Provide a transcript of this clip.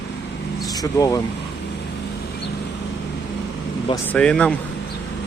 З чудовим басейном.